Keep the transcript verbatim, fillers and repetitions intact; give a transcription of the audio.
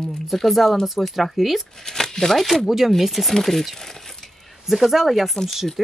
Заказала на свой страх и риск. Давайте будем вместе смотреть. Заказала я самшиты.